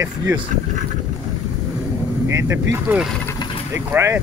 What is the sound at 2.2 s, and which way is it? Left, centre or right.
Speech, right.